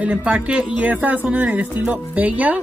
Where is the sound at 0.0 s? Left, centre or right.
Centre.